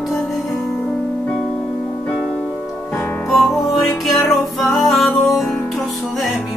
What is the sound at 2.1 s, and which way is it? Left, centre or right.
Music, centre.